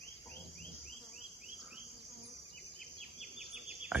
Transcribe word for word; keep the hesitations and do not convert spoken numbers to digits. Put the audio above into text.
I